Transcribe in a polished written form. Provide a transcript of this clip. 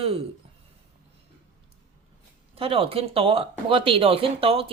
ถ้าโดดขึ้นโต๊ะ ปกติโดดขึ้นโต๊ะ